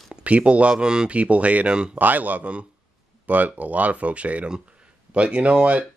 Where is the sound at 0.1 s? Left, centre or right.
Right.